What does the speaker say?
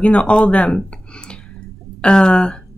You know, all them.